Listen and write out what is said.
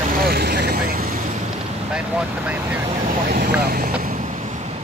Approach, Chicopee. Main 1 to main 2, 222 out.